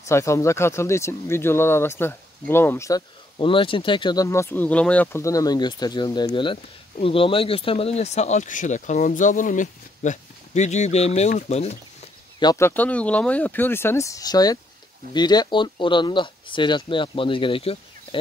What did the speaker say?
Sayfamıza katıldığı için videolar arasında bulamamışlar. Onlar için tekrardan nasıl uygulama yapıldığını hemen göstereceğim değerli üyeler. Uygulamayı göstermeden önce sağ alt köşede kanalımıza abone olmayı ve videoyu beğenmeyi unutmayın. Yapraktan uygulama yapıyorsanız şayet 1'e 10 oranında seyreltme yapmanız gerekiyor.